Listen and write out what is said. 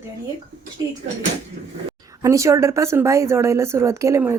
आणि एक स्टिच करूया. आणि शोल्डरपासून बाही जोडायला सुरुवात केल्यामुळे.